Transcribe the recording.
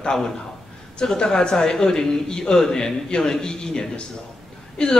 大问号。这个大概在2012年、2011年的时候，一直。